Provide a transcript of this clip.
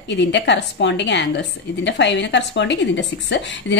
ഇതിന്റെ corresponding angles, ഇതിന്റെ 5-ന് corresponding ഇതിന്റെ 6, ഇതിന്.